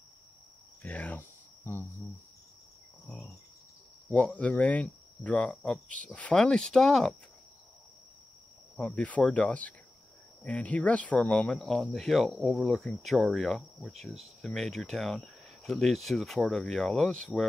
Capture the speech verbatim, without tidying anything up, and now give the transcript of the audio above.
Yeah. Mm-hmm. Oh. Well, the rain drops finally stopped uh, before dusk, and he rests for a moment on the hill overlooking Choria, which is the major town that leads to the port of Gialos, where